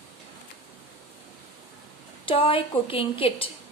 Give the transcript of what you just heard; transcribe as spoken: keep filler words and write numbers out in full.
Toy cooking kit.